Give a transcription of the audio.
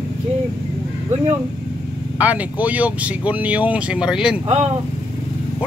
Si Gunyong. Ah, ni Kuyog si Gunyong si Marilyn. Oo.